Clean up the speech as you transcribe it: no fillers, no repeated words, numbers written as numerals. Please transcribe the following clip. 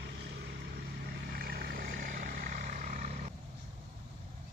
(no speech)